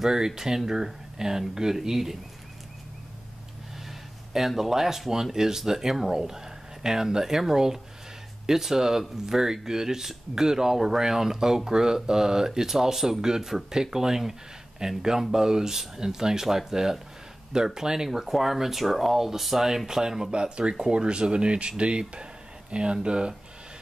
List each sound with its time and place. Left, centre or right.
0.0 s speech: centre
4.3 s speech: centre; by 23.3 s right